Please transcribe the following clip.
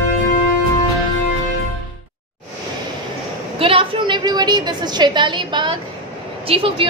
Good afternoon, everybody. This is Chaitali Bagh, Chief of the